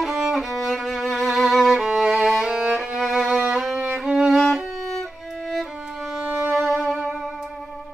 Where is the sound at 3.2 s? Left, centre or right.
Right.